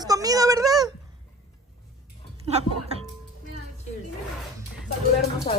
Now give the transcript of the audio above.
Comido, ¿verdad? La boca. Salud, hermosa.